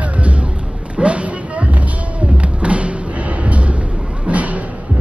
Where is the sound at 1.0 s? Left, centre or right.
Right.